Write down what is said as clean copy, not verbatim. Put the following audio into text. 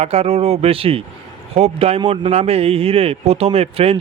টাকারও বেশি। Hope diamond নামে এই হিরে প্রথমে ফ্রেঞ্চ।